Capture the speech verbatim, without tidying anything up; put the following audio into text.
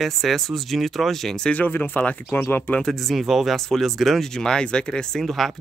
Excessos de nitrogênio. Vocês já ouviram falar que quando uma planta desenvolve as folhas grandes demais, vai crescendo rápido